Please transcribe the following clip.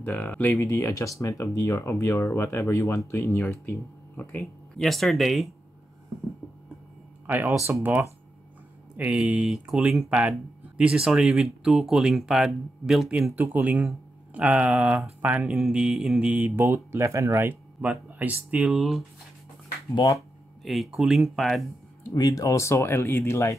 Play with the adjustment of your whatever you want to in your theme. Okay. Yesterday, I also bought a cooling pad. This is already with two cooling pad built in, two cooling fan in the both left and right. But I still bought a cooling pad with also LED light.